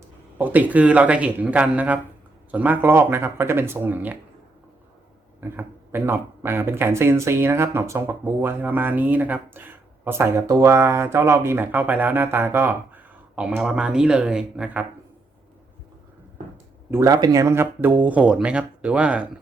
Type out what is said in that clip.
ปกติคือเราจะเห็นกันนะครับ ส่วนมากรอกนะครับก็จะเป็นทรงอย่างเงี้ย นะครับ เป็น knob เป็นแขน CNC นะครับ knob ทรงฝักบัวอะไรประมาณนี้นะครับ พอใส่กับตัวเจ้ารอก D-Max เข้าไปแล้วหน้าตาก็ ออกมาประมาณนี้เลยนะครับ ดูแล้วเป็นไงบ้างครับ ดูโหดไหมครับ หรือว่า